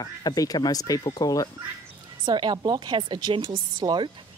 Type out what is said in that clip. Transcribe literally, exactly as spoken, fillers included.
A beaker most people call it. So our block has a gentle slope.